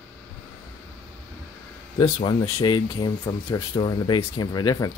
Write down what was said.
This one, the shade came from thrift store and the base came from a different